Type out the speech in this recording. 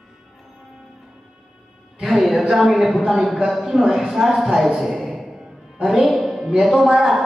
ત્યારે અજામિલને પોતાની ગલતીનો અહેસાસ થાય છે. અરે, મેં તો મારા